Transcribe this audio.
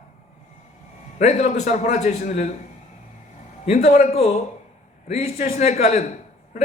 రైతులకు సరఫరా చేసింది లేదు. ఇంతవరకు రిజిస్ట్రేషనే కాలేదు. అంటే